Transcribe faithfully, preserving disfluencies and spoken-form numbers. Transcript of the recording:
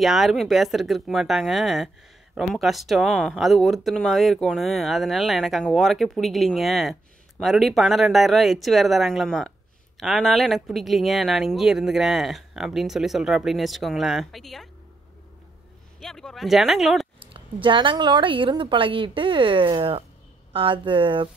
யாருமே பேசுறதுக்கு இருக்க மாட்டாங்க, ரொம்ப கஷ்டம், அது ஒருத்தனுமாவே இருக்கணும். அதனால் நான் எனக்கு அங்கே ஓரக்கே பிடிக்கலிங்க. மறுபடியும் பணம் ரெண்டாயிரரூவா எச்சு வேறு தராங்களாம்மா, ஆனாலும் எனக்கு பிடிக்கலிங்க, நான் இங்கேயே இருந்துக்கிறேன் அப்படின்னு சொல்லி சொல்கிறேன் அப்படின்னு வச்சுக்கோங்களேன். ஜனங்களோட ஜனங்களோட இருந்து பழகிட்டு அது.